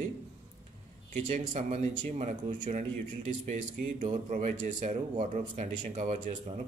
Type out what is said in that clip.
కిచెన్కి సంబంధించి మనకు చూడండి, యూటిలిటీ స్పేస్కి డోర్ ప్రొవైడ్ చేశారు. Wardrobes condition cover చేస్తున్నాను.